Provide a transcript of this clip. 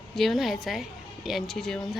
जेवण व्हायचं आहे. यांचे जेवण.